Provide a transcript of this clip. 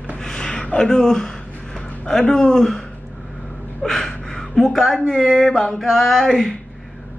Aduh, aduh, mukanya bangkai.